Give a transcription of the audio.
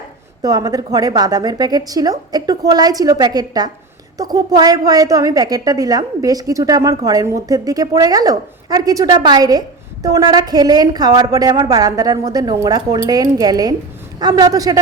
তো আমাদের ঘরে বাদামের প্যাকেট ছিল, একটু খোলাই ছিল প্যাকেটটা। তো খুব ভয়ে ভয়ে তো আমি প্যাকেটটা দিলাম, বেশ কিছুটা আমার ঘরের মধ্যের দিকে পড়ে গেল আর কিছুটা বাইরে। তো ওনারা খেলেন, খাওয়ার পরে আমার বারান্দাটার মধ্যে নোংরা করলেন, গেলেন। আমরা তো সেটা